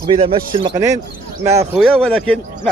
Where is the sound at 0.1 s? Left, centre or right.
Centre.